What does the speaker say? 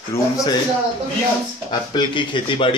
Room से Apple की खेती बाड़ी।